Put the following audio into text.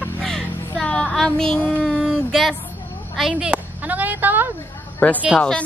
Sa aming guest. Ay, hindi. Ano kaya tawag? Rest house.